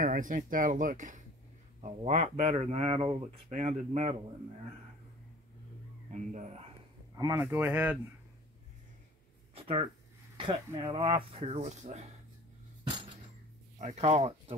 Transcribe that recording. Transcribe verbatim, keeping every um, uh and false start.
I think that'll look a lot better than that old expanded metal in there. And uh, I'm gonna go ahead and start cutting that off here with the, I call it the